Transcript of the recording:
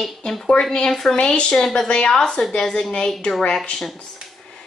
Important information, but they also designate directions.